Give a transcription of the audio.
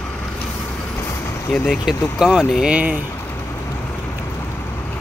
ये देखिए दुकानें।